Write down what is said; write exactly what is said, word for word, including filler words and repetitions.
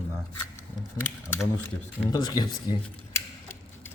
No. Albo nóż kiepski. Nóż kiepski.